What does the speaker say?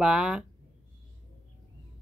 Ba.